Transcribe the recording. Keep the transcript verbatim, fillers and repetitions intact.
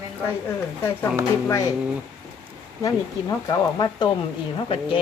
ใส่เออใส่ช่องฟิตไว้ ยามนี้กินเขาก็เอาออกมาต้มอีกเขาก็แกะ